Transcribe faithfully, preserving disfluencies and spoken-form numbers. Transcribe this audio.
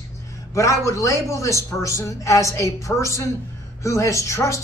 But I would label this person as a person who has trusted.